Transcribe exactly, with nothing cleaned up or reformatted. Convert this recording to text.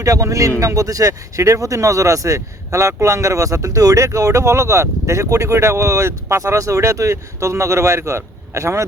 টাকা কোন ইনকাম করতেছে সেটার প্রতি নজর আছে। তাহলে আর কুলাঙ্গার বাসা, তাহলে তুই ওইটা ওইটা ফলো কর। দেশে কোটি কোটি টাকা পাচার আছে, ওইটা তুই তদন্ত করে বাইর কর। আর সামনে।